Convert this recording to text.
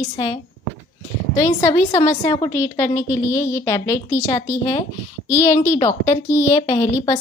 है। तो इन सभी समस्याओं को ट्रीट करने के लिए ये टैबलेट दी जाती है। ENT doctor की ये पहली पसंद।